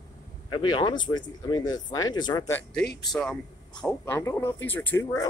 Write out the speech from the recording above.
I'll be honest with you. I mean, the flanges aren't that deep, so I don't know if these are two rail.